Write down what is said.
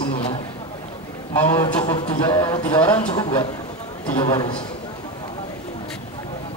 Ini ya. Mau cukup tiga orang cukup nggak? Tiga baris.